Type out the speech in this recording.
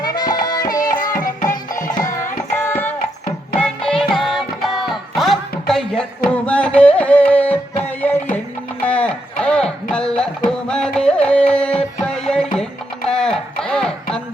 அத்தையர் உமது பெயர் என்ன? நல்ல உமது பெயர் என்ன? அந்த.